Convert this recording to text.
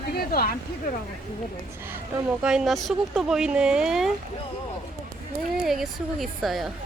그래도 안 피더라고 그거를. 또 뭐가 있나? 수국도 보이네. 네, 여기 수국 있어요.